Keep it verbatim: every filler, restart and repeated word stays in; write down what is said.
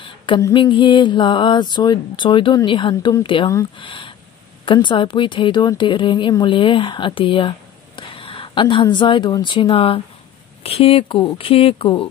Kan hming hi hla a chawi chawi dun i han tum teh ang. Kan chaipui thei dawn teh reng emaw le, a ti a. An han zai dawn chhin a, khi kuh khi kuh.